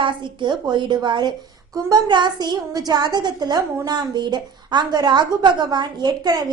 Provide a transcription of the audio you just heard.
ராசிக்கு போயிடுவாரு. கும்பம் ராசி உங்க ஜாதகத்துல 3ஆம் வீடு. அங்க ராகு பகவான் ஏற்கனவே